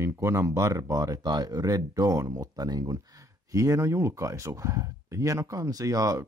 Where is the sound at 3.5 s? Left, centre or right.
Right.